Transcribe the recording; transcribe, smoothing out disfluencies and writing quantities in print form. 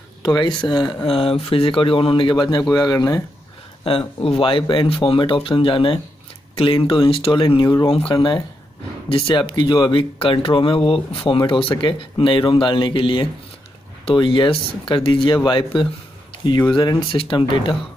तो guys, fizz recovery on होने के बाद में आपको क्या करना है, wipe and format option जाना है, clean to install a new ROM करना है, जिससे आपकी जो अभी करंट रोम है वो फॉर्मेट हो सके नई रोम डालने के लिए। तो येस कर दीजिए, wipe user and system data.